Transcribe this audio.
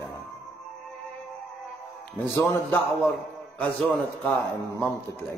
ܡܢ ܙܒܢܐ ܕܥܒܪ ܩܐ ܙܒܢܐ ܕܩܐܡ ܡܡܛܬ